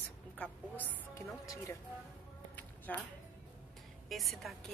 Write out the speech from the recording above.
Com capuz que não tira, tá? Esse daqui.